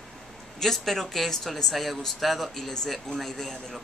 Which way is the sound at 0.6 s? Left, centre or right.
Centre.